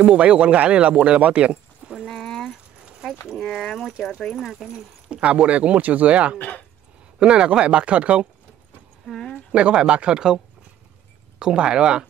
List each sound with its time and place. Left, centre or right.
0.0 s speech: right
2.0 s a sound: centre
3.3 s speech: centre
4.4 s speech: centre
4.7 s speech: right
6.3 s speech: left
7.2 s speech: right
9.0 s a sound: centre
9.5 s speech: right